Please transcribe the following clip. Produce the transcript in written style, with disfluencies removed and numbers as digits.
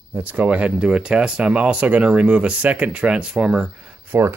Let's go ahead and do a test. I'm also going to remove a second transformer for